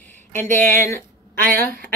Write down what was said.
And then I